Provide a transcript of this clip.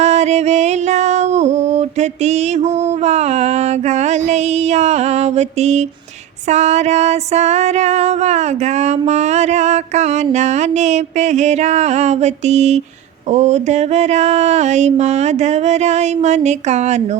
વેલા ઉઠતી હું વાઘા લઈ આવતી, સારા સારા વાઘા મારા કાનાને પહેરાવતી. ઓધવરાય માધવરાય મને કાનો.